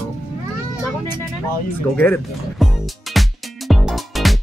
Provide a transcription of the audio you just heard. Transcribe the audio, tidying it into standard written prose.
Let's go get it.